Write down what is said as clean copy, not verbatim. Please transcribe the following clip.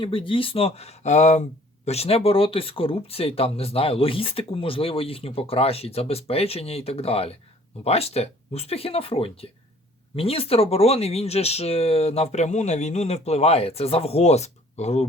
Ніби дійсно почне боротись з корупцією, там, не знаю, логістику, можливо, їхню покращить, забезпечення і так далі. Ну, бачите, успіхи на фронті. Міністр оборони, він же ж навпряму на війну не впливає. Це завгосп.